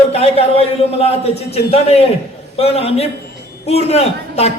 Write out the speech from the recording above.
काय कारवाई होईल मला त्याची चिंता नाही आहे, पण आम्ही पूर्ण.